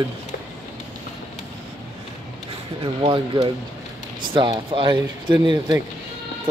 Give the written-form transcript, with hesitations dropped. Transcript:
In one good stop. I didn't even think.